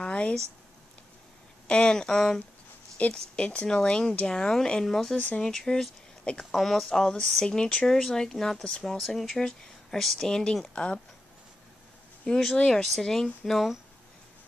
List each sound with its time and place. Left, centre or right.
0.0 s a sound: left
1.7 s speech: centre
3.0 s speech: left; by 5.1 s centre
5.1 s speech: left
5.4 s speech: centre
12.3 s speech: centre
12.5 s speech: centre